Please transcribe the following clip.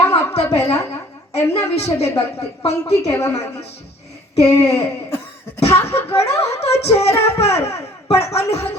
આપતા પહેલા એમના વિશે બે પંક્તિ કહેવા માંગીશ કે થાક ઘણો હતો ચહેરા પર, પણ અનહદ.